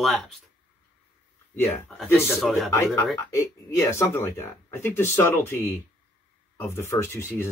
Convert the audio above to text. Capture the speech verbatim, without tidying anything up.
Collapsed. Yeah. I think that's all that happened with it, right? I, I, yeah, something like that. I think the subtlety of the first two seasons.